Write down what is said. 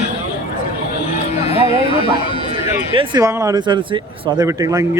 பேசி வாங்கலாம் அனுசரித்து. ஸோ அதை விட்டிங்களா இங்கே.